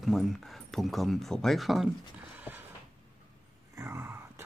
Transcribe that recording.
Pokémon.com vorbeischauen. Ja,